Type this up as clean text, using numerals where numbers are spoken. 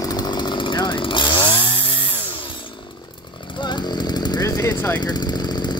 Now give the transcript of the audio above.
But there is a hitchhiker.